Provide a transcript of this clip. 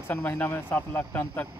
महीना में 7 लाख टन तक।